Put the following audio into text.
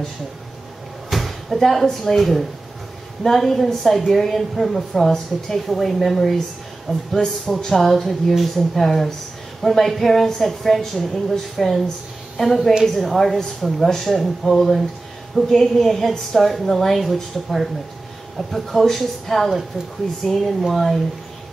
Russia. But that was later. Not even Siberian permafrost could take away memories of blissful childhood years in Paris, when my parents had French and English friends, emigres and artists from Russia and Poland, who gave me a head start in the language department, a precocious palate for cuisine and wine,